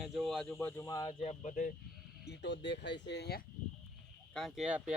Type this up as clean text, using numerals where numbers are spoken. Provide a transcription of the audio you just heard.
જો આજુબાજુમાં જે બધે ઈંટો દેખાય છે અહીંયા, કારણ કે આ.